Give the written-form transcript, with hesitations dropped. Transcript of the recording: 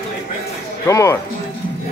Come on.